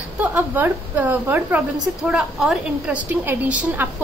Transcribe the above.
तो अब word problem से थोड़ा और इंटरेस्टिंग एडिशन आपको।